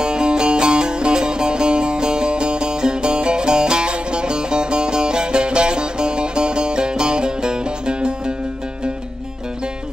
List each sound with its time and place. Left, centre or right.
0.0 s music: right